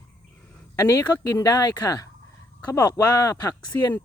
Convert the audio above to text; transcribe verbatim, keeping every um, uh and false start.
อันนี้ก็กินได้ค่ะ เขาบอกว่าผักเสี้ยน